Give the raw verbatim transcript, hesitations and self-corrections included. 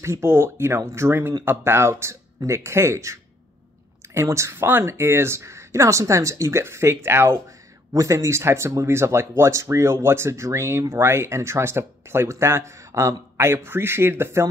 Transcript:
People, you know, dreaming about Nick Cage. And what's fun is, you know how sometimes you get faked out within these types of movies of like what's real, what's a dream, right? And it tries to play with that. Um, I appreciated the film.